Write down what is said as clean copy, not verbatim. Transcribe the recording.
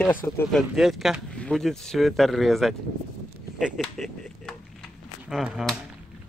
Сейчас вот этот дядька будет все это резать. Ага.